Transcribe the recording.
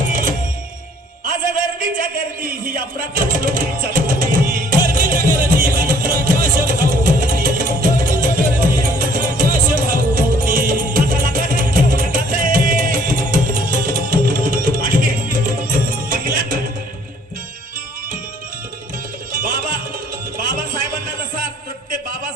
आज गर्दीच्या गर्दी ही या प्रकाश लोटेच्या भोवती. गर्दीच्या गर्दी आज प्रकाश भाऊ भोवती. गर्दीच्या गर्दी आज प्रकाश भाऊ भोवती. लाखा लाखाने घेऊन जाते. आणखी महिलांना बाबासाहेबांना जसा प्रत्येक बाबा.